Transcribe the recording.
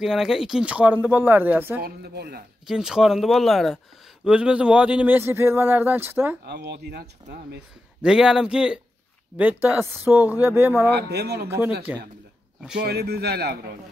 Kelgan ekan, ikkinchi qorinda bolalari deyapsiz. Qorinda bolalari. Ikkinchi qorinda bolalari. O'zimizni vodiyni местный fermalaridan chiqdi. Ha, vodiydan chiqdi, ha, местный. Deganimki, bu yerda issiq sovug'iga bemalol ko'nikkan. 3 oylik bo'zaylar bir.